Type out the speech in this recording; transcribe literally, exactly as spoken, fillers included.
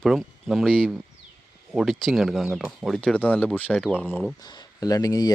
എപ്പോഴും നമ്മൾ ഈ ഒടിച്ചിങ്ങ് എടുക്കണം കേട്ടോ. ഒടിച്ചെടുത്താൽ നല്ല ബുഷായിട്ട് വളർന്നോളും. അല്ലാണ്ട് ഇങ്ങനെ ഈ.